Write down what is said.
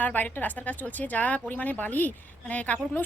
আর বাইরে একটা রাস্তার কাজ চলছে, যা পরিমাণে বালি, মানে কাপড়গুলো।